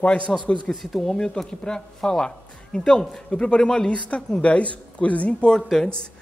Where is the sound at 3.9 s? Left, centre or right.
Left.